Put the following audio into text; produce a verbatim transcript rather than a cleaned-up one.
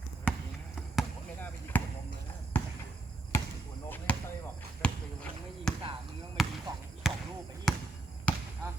ผมไม่น่าไปยิงขวดนมเลยนะ ขวดนมนี่เต้ยบอกได้ฟิล มึงไม่ยิงสามมึงต้องไปยิงสองสองลูกไปที่ อ่ะ